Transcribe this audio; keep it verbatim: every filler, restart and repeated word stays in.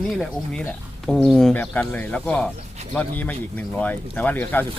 นี่แหละองค์นี้แหละ โอ้ แบบกันเลย แล้วก็ล็อตนี้มาอีก ร้อย แต่ว่าเหลือ